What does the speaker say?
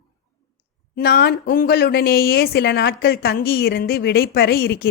நான் உங்களுடனேயே சில நாட்கள் தங்கியிருந்து விடை பெற இருக்கிறேன்.